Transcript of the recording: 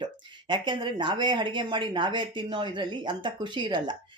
ಯಾಕೆಂದರೆ ನಾವೇ ಅಡುಗೆ ಮಾಡಿ ನಾವೇ ತಿನ್ನೋ ಇದರಲ್ಲಿ ಅಂಥ ಖುಷಿ ಇರಲ್ಲ.